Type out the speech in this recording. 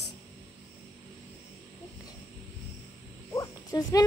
So it's been